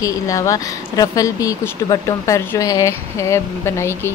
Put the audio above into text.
के अलावा रफल भी कुछ दुपट्टों पर जो है बनाई गई।